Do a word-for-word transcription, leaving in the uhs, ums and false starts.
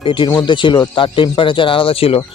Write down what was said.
পেটির মধ্যে ছিল তার টেম্পারেচার আলাদা ছিল।